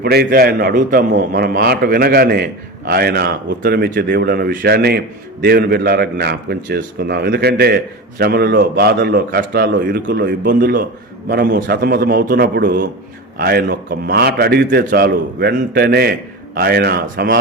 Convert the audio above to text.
ఎప్పుడైతే ఆయన అడుగుతామో మన మాట వినగానే ఆయన ఉత్తరం ఇచ్చే దేవుడు అన్న విషయాన్ని దేవుని బిడ్డలారా జ్ఞాపకం చేసుకుందాం. ఎందుకంటే శ్రమలలో, బాధల్లో, కష్టాల్లో, ఇరుకుల్లో, ఇబ్బందుల్లో మనము సతమతం అవుతున్నప్పుడు ఆయన ఒక్క మాట అడిగితే చాలు, వెంటనే ఆయన.